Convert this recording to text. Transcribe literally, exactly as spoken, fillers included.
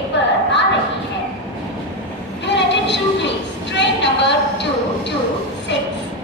पर आ रही है। Your attention please. Train number two two six.